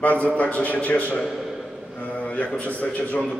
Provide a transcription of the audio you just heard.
Bardzo także się cieszę, jako przedstawiciel rządu.